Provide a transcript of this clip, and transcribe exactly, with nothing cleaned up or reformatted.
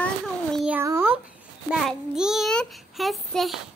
وياهم. بعدين هسه.